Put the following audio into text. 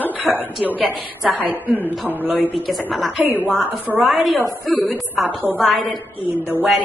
想強調嘅就係唔同類別嘅食物啦。譬如話，a variety of foods are provided in the wedding。